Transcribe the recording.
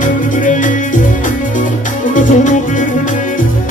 المرايين ونسهروا غير بالليل.